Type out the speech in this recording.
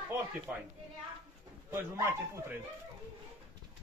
Foarte fain. Pe jumate putred.